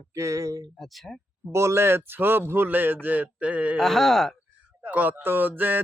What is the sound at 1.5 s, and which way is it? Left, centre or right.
Speech, right.